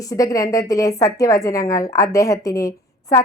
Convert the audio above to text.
വിശുദ്ധ ഗ്രന്ഥത്തിലെ സത്യവചനങ്ങൾ അദ്ദേഹത്തിന്.